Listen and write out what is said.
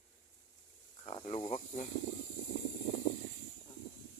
Khan lu vak nhé.